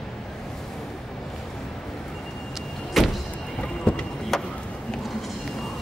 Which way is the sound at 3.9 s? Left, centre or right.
Left.